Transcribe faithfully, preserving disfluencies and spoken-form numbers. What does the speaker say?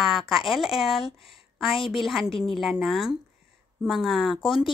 Ka-L L ay bilhan din nila ng mga konti.